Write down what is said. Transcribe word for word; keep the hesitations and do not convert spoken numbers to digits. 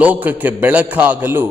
ಲೋಕಕ್ಕೆ ಬೆಳಕಾಗಲು.